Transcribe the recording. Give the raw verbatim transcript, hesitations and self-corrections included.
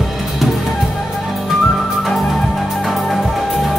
(no speech)